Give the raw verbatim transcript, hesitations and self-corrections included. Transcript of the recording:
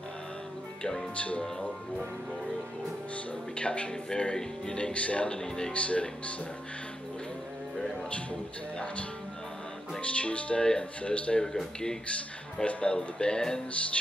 Um, going into an old war memorial hall, so we'll be capturing a very unique sound and a unique setting, so looking very much forward to that. Uh, next Tuesday and Thursday we've got gigs, both Battle of the Bands.